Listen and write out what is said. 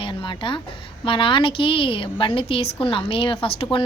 అనమాట. మా నాన్నకి బండి తీసుకున్నాం మేమే ఫస్ట్.